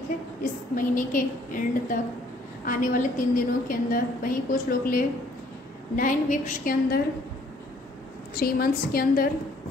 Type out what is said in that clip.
है, इस महीने के एंड तक, आने वाले 3 दिनों के अंदर। वहीं कुछ लोग लिए 9 वीक्स के अंदर, 3 मंथ्स के अंदर।